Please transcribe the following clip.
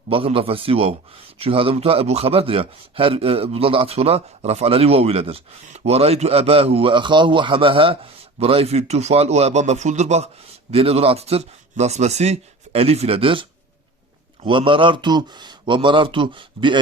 Bakın rafesi vav. Çünkü hada mübteda bu haberdir ya. Her bundan da atfına raf'aları vav iledir. Ve raytu ebahu ve ahahu ve hamaha. Burayı fiil tu faal o eba mef'uldür bak. Diğerine doğru atıftır. Nasbesi elif iledir. Ve marartu bi.